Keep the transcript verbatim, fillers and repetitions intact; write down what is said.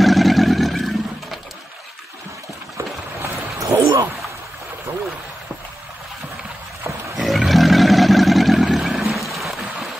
Bruder!